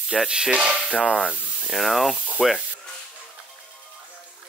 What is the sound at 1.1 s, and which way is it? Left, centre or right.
Speech, left.